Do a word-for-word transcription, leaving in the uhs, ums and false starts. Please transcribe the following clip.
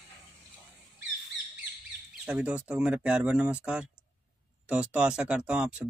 सभी दोस्तों को मेरा प्यार भरा नमस्कार। दोस्तों आशा करता हूँ आप सब।